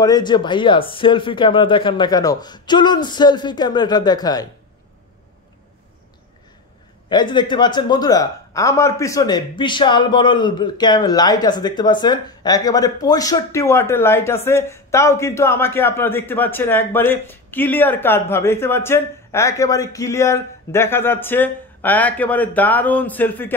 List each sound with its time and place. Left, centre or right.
0.0 s speech: centre
7.1 s speech: centre